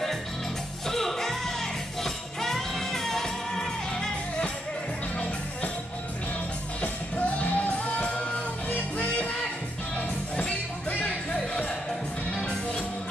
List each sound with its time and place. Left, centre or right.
0.8 s music: centre
6.8 s music: left; by 12.8 s centre